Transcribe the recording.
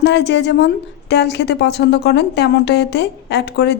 আপনারা যে যেমন তেল খেতে পছন্দ করেন তেমনটা এতে অ্যাড করে।